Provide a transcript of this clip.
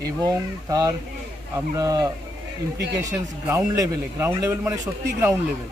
এবং তার আমরা ইমপ্লিকেশনস গ্রাউন্ড লেভেলে, গ্রাউন্ড লেভেল মানে সত্যি গ্রাউন্ড লেভেল।